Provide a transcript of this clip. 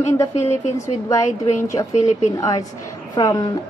In the Philippines with wide range of Philippine arts from